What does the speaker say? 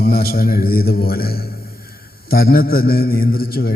ആശാൻ എഴുതിയതുപോലെ തന്നെ തന്നെ നിയന്ത്രിച്ചു.